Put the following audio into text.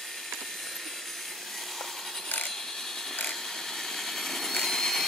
(no speech)